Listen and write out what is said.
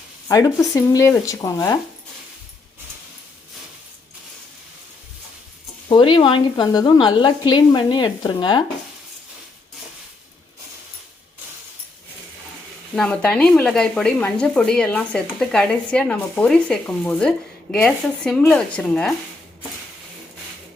அடுப்பு சிம்லேயே வச்சுக்கோங்க. பொரி வாங்கிட்டு வந்ததும் நல்லா க்ளீன் பண்ணி எடுத்துருங்க. நம்ம தனி மிளகாய் பொடி, மஞ்சள் பொடி எல்லாம் சேர்த்துட்டு கடைசியாக நம்ம பொரி சேர்க்கும்போது கேஸை சிம்மில் வச்சுருங்க.